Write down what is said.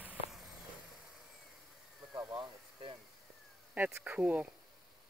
Look how long it spins. That's cool.